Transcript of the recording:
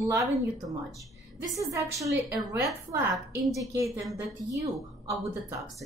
Loving you too much. This is actually a red flag indicating that you are with a toxic.